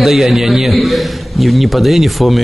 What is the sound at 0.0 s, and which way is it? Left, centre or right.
A man's voice, centre.